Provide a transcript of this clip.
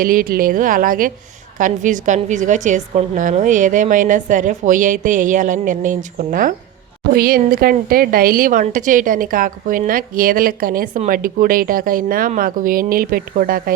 తెలియట్లేదు. అలాగే కన్ఫ్యూజ్గా చేసుకుంటున్నాను. ఏదేమైనా సరే పొయ్యి అయితే వేయాలని నిర్ణయించుకున్నా. పొయ్యి ఎందుకంటే డైలీ వంట చేయటానికి కాకపోయినా గేదెలకు కనీసం మడ్డి కూడేయటాకైనా, మాకు వేడి నీళ్ళు పెట్టుకోవడానికైనా.